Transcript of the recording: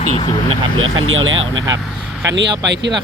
40 นะครับ เหลือคันเดียวแล้วนะครับ คันนี้เอาไปที่รา